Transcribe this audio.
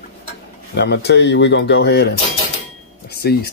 Now I'm gonna tell you, we're gonna go ahead and seize.